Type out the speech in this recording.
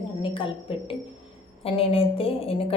అన్నీ కలిపి పెట్టి నేనైతే వెనక.